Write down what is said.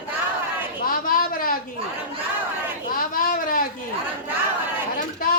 Baba Varahi, Baba Varahi, பரம்தா.